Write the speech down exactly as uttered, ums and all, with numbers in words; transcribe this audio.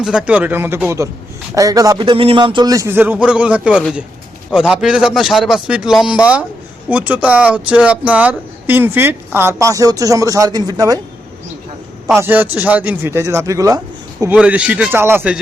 থাকতে পারবে এটার মধ্যে কবুতর। এক একটা ধাপিতে মিনিমাম চল্লিশ পিসের উপরে কবুতর থাকতে পারবে। যে ও ধাপি হচ্ছে আপনার সাড়ে পাঁচ ফিট লম্বা, উচ্চতা হচ্ছে আপনার তিন ফিট, আর পাশে হচ্ছে সম্ভবত সাড়ে তিন ফিট না ভাই? পাশে হচ্ছে সাড়ে তিন ফিট। এই যে ধাপিগুলা, উপরে যে শীটের চাল আছে।